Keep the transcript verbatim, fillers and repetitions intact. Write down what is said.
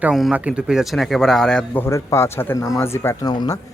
একটা ওড়না কিন্তু পেয়ে যাচ্ছেন একেবারে আড়াই হাত বহরের পাঁচ হাতের নামাজি প্যাটার্ন ওড়না।